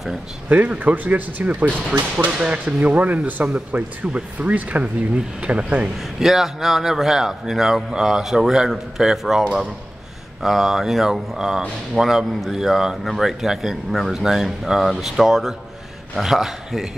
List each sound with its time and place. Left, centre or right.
0.5 s speech: right
5.9 s a man's voice: centre
13.0 s speech: centre